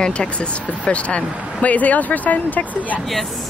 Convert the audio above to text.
In Texas for the first time. Wait, is it y'all's first time in Texas? Yeah. Yes.